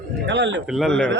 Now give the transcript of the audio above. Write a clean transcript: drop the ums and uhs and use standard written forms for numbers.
పిల్లలు లేవు.